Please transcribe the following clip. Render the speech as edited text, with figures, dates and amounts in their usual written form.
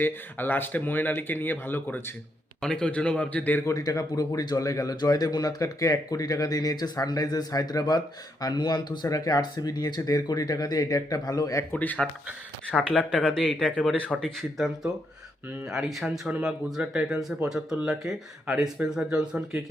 আর লাস্টে মঈন আলীকে নিয়ে ভালো করেছে। অনেকে ওই জন্য ভাবছে 1.5 কোটি টাকা পুরোপুরি জলে গেল। জয়দেব উনাদকাটকে 1 কোটি টাকা দিয়ে নিয়েছে সানরাইজার্স হায়দ্রাবাদ, আর নুয়ান থুসারাকে আরসিবি নিয়েছে 1.5 কোটি টাকা দিয়ে। এটা একটা ভালো, 1 কোটি 60 লাখ টাকা দিয়ে, এটা একেবারে সঠিক সিদ্ধান্ত। আর ঈশান্ত শর্মা গুজরাট টাইটান্সে 75 লাখে, আর স্পেন্সার জনসন কে।